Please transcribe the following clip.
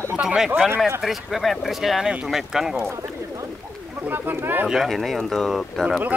Udah megan metris, gue metris kayaknya udah megan kok. Oke, ini untuk darah.